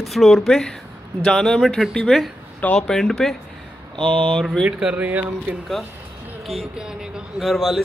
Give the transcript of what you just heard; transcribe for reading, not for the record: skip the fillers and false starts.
Floor पे जाना है हमें, 30 पे, टॉप एंड पे, और वेट कर रहे हैं हम किनका कि घर वाले।